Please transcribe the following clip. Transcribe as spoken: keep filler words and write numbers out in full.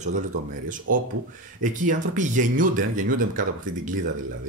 Λεπτομέρειες, όπου εκεί οι άνθρωποι γεννιούνται, γεννιούνται κάτω από αυτή την κλίδα δηλαδή.